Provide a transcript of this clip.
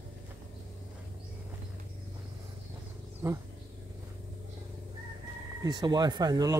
Huh? Piece of Wi-Fi no.